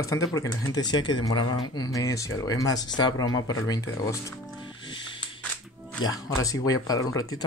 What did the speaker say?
Bastante porque la gente decía que demoraban un mes y algo. Es más, estaba programado para el 20 de agosto. Ya, ahora sí voy a parar un ratito.